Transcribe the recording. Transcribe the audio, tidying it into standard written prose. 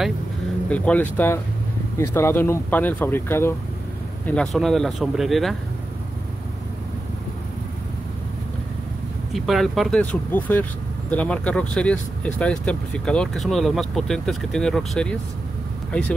El cual está instalado en un panel fabricado en la zona de la sombrerera. Y para el par de subwoofers de la marca Rock Series está este amplificador, que es uno de los más potentes que tiene Rock Series. Ahí se